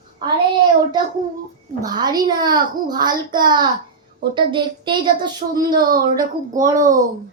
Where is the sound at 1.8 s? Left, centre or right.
Centre.